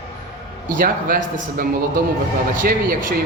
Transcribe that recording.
Як вести себе молодому викладачеві, якщо